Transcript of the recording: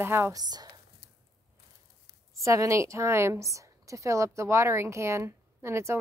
The house 7-8 times to fill up the watering can, and it's